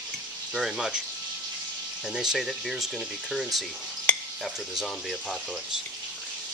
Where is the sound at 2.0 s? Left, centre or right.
Centre.